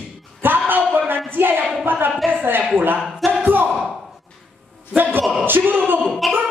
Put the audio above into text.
Kama uko na njia ya kupata pesa ya kula, thank God. Thank God. Shukuru Mungu. But don't